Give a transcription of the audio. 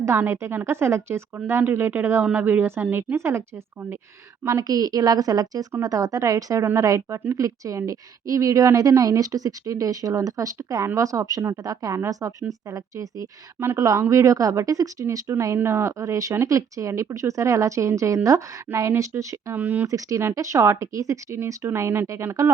దాన్ని అయితే కనుక సెలెక్ట్ చేసుకోండి. దాని రిలేటెడ్గా ఉన్న వీడియోస్ అన్నిటిని సెలెక్ట్ చేసుకోండి. మనకి ఇలాగ సెలెక్ట్ చేసుకున్న తర్వాత రైట్ సైడ్ ఉన్న right button click చేయండి. ఈ వీడియో అనేది 9:16 రేషియోలో ఉంది. First canvas option ఉంటుంది. ఆ canvas option select చేసి మనకు లాంగ్ వీడియో కాబట్టి 16:9 రేషియోని క్లిక్ చేయండి. ఇప్పుడు చూసారా ఎలా చేంజ్ అయిందో. 9:16 అంటే షార్ట్కి, 16:9 అంటే కనుక.